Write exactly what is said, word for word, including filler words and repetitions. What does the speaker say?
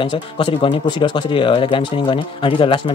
चाहिन्छ, कसरी गर्ने, प्रोसिडर्स कसरी यसलाई ग्राम स्टेनिङ गर्ने, अनि रिजल्ट लास्टमा।